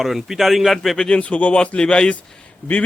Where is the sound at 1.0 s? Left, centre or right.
Left.